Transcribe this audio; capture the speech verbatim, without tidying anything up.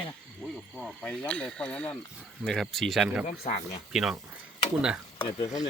โอ้ยกับพ่อไปย้ำเลยพ่อย้ำนั่น นี่ครับสีสันครับ ตัวซ้ำสากเนี่ย พี่น้องคุณนะ เนี่ยตัวซ้ำ